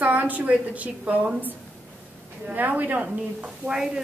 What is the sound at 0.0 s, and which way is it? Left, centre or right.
A woman's voice, right.